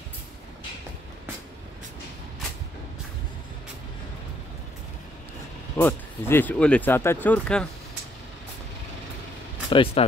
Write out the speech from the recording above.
Вот здесь улица Ататюрка. С той стороны.